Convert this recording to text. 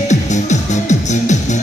(no speech)